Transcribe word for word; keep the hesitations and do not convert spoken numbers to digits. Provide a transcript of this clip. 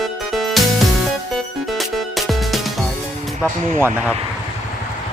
ไปบักม่วนนะครับ